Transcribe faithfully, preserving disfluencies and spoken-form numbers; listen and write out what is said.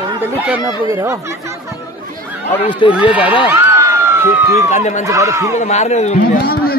अन्त लुच्चा नपुगेर हो। अब उस्तै रियो त होइन, क्विक तान्ने मान्छे भएर फिल्डमा त मार्ने हो।